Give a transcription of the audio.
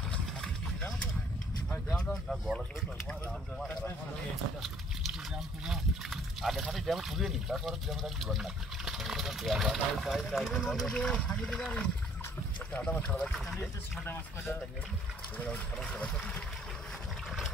আগে সাথে ড্যাম তুলিয়ে নি, তারপরে ড্যাম জীবন না। সাদা মাছ।